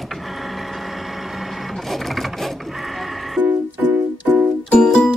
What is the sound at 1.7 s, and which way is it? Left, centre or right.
Music, centre.